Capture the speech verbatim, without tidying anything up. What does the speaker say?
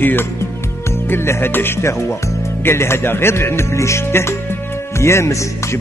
قال له هذا شتا هو؟ قال له هذا غير العنب اللي شده يامس.